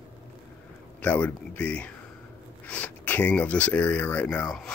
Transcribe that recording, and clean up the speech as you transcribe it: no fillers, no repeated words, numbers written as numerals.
That would be king of this area right now.